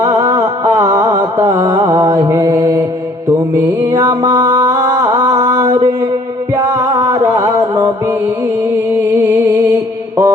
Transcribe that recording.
आता है। তুমি আমার প্যারা নবী।